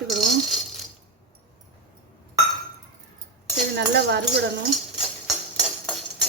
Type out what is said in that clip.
இது நல்லா வறுபடணும்.